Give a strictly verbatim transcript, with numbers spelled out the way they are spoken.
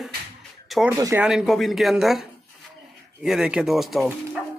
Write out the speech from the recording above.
छोड़ दो सियान इनको भी इनके अंदर। ये देखिए दोस्तों।